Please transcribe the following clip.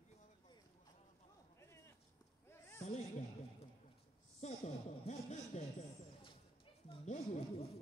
Salenga. Soto. Hernandez. No good.